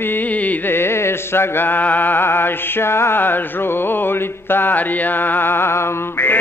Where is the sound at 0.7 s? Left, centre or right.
Left.